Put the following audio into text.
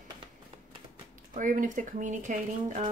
Or even if they're communicating,